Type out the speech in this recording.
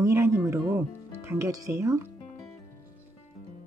동일한 힘으로 당겨주세요.